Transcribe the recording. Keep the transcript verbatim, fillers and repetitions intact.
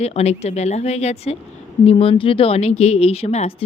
অনেকটা বেলা হয়ে গেছে, নিমন্ত্রিত অনেকেই এই সময় আসতে।